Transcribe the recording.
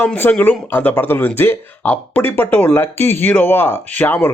அம்சங்களும் அந்த படத்தில் இருந்துச்சு. அப்படிப்பட்ட ஒரு லக்கி ஹீரோவா ஷியாம்.